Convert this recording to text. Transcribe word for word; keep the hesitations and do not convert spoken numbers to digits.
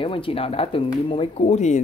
Nếu mà anh chị nào đã từng đi mua máy cũ thì.